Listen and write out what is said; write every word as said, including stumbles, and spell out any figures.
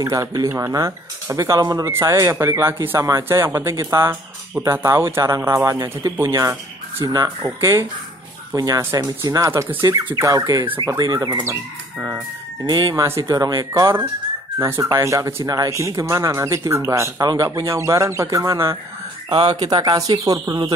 Tinggal pilih mana. Tapi kalau menurut saya ya balik lagi sama aja, yang penting kita udah tahu cara ngerawatnya. Jadi punya jinak oke, punya semi jinak atau gesit juga oke. Seperti ini teman-teman. Nah, ini masih dorong ekor. Nah, supaya nggak kejinak kayak gini gimana? Nanti diumbar. Kalau nggak punya umbaran bagaimana? Uh, kita kasih fur.